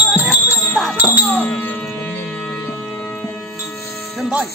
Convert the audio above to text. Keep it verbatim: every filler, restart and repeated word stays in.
என் தாய்.